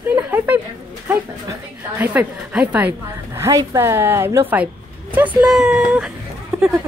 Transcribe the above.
High five. High five. High five. High five. High five. Low five. Just love.